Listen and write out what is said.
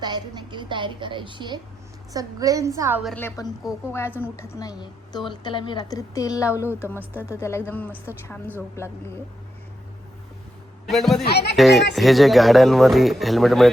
तयारी नाही केली, तयारी करायची आहे. सगळ्यांचं आवरलंय, पण कोको काय अजून उठत नाहीये. तो त्याला मी रात्री तेल लावलं होतं मस्त, तर त्याला एकदम मस्त छान झोप लागली आहे. हे जे गाड्यांमध्ये हेल्मेट.